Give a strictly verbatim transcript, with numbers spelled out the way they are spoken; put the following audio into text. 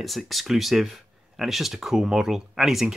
It's exclusive, and it's just a cool model. And he's in